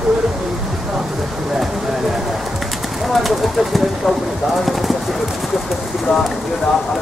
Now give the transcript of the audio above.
Ne. Ono jako občas si neříká úplně tak, občas si byl příště, občas si byl dál, ale.